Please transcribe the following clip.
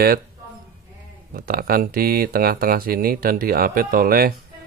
Letakkan di tengah-tengah sini dan diapit oleh